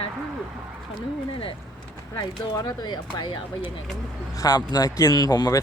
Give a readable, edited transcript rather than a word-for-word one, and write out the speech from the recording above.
ที่เขานู่นนั่นแหละ หลายตัวนะตัวเองเอาไปอะเอาไปยังไงก็ไม่กิน ครับนะกินผมเอาไป